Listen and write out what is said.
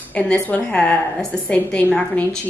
And this one has the same thing, macaroni and cheese.